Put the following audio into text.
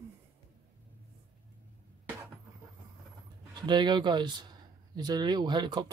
So there you go guys, it's a little helicopter.